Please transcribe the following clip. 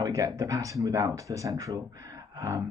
We get the pattern without the central